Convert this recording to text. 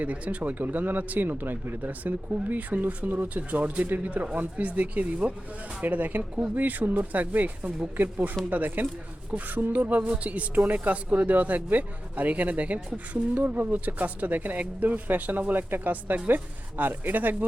দেখছেন সবাইকে welcome জানাচ্ছি নতুন এক ভিডিওতে। আজকে কিন্তু খুবই সুন্দর সুন্দর হচ্ছে জর্জেটের ভিতরে ওয়ান পিস দেখিয়ে দিব। এটা দেখেন খুবই সুন্দর থাকবে। এখানে বুকের পোর্শনটা দেখেন খুব সুন্দরভাবে হচ্ছে স্টোনে কাজ করে দেওয়া থাকবে। আর এখানে দেখেন খুব সুন্দরভাবে হচ্ছে কাজটা দেখেন, একদমই ফ্যাশনেবল একটা কাজ থাকবে। আর এটা থাকবে।